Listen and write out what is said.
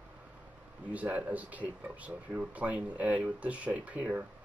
Use that as a capo. So if you were playing the A with this shape here,